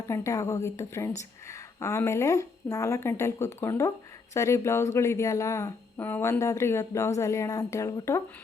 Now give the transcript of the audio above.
ಗಂಟೆ ಆಗೋಗಿತ್ತು ಫ್ರೆಂಡ್ಸ್. ಆಮೇಲೆ 4 ಗಂಟೆಲಿ ಕೂತ್ಕೊಂಡು, ಸರಿ ಬ್ಲೌಸ್ಗಳಿದೆಯಲ್ಲ, ಒಂದಾದರೂ ಇವತ್ತು ಬ್ಲೌಸ್ ಹೊಲಿಯೋಣ ಅಂತೇಳ್ಬಿಟ್ಟು.